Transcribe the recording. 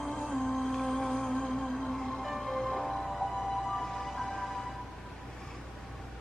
(no speech)